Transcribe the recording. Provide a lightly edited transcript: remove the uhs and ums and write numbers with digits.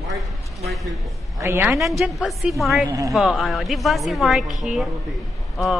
Mark Hill po. Ayan, nandyan po si Mark po. Ano, di ba si Mark Hill? Oh.